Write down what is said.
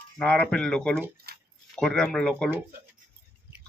నారపల్లి ఒకరు, కొర్రెంలో ఒకరు.